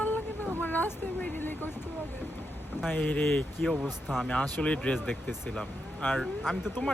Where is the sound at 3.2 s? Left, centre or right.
Centre.